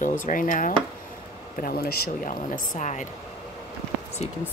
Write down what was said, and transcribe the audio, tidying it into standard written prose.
Those right now, but I want to show y'all on the side so you can